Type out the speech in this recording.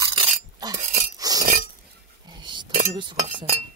에이씨, 더 긁을 수가 없어요.